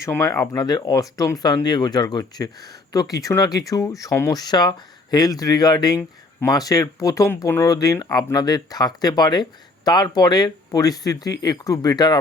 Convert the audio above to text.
সময় আপনাদের অষ্টম স্থান দিয়ে গোচর করছে। তো কিছু না কিছু সমস্যা হেলথ রিগার্ডিং মাসের প্রথম 15 দিন আপনাদের থাকতে পারে, তারপরে পরিস্থিতি একটু বেটার।